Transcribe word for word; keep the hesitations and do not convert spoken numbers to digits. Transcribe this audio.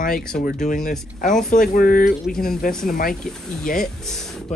Mic, so we're doing this. I don't feel like we're we can invest in a mic yet, but.